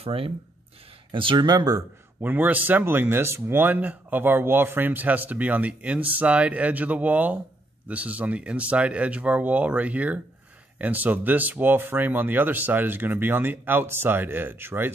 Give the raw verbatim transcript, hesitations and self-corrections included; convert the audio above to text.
Frame. And so remember, when we're assembling this, one of our wall frames has to be on the inside edge of the wall. This is on the inside edge of our wall right here. And so this wall frame on the other side is gonna be on the outside edge, right?